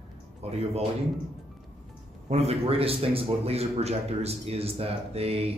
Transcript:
Audio volume. One of the greatest things about laser projectors is that they